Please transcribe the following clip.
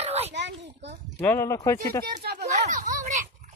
ल ल ल खोइ छिटो।